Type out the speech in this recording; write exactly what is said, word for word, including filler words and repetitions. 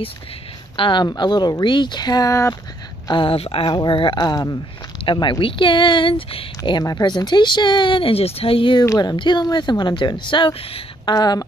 Um, a little recap of our, um, of my weekend and my presentation, and just tell you what I'm dealing with and what I'm doing. So, um,